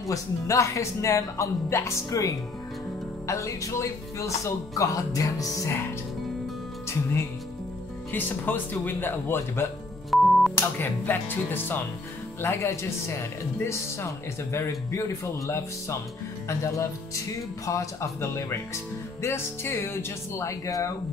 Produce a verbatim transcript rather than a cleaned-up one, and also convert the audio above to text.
Was not his name on that screen. I literally feel so goddamn sad. To me, he's supposed to win the award, but okay, back to the song. Like I just said, this song is a very beautiful love song, and I love two parts of the lyrics. There's two just like a.